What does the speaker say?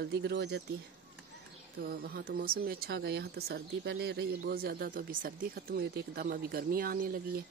जल्दी ग्रो हो जाती है। तो वहाँ तो मौसम भी अच्छा हो गया, यहाँ तो सर्दी पहले रही है बहुत ज़्यादा, तो अभी सर्दी ख़त्म हुई तो एकदम अभी गर्मी आने लगी है।